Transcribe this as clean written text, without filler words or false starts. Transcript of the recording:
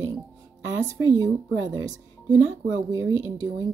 As for you, brothers, do not grow weary in doing